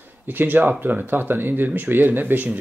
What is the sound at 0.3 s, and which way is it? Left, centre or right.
Speech, right.